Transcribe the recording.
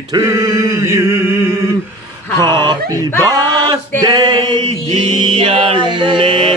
To you. Happy birthday, dear.